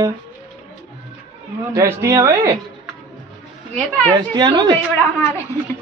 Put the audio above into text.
Tasty है भाई, ये तो टेस्टी है ना? उड़ा मारे।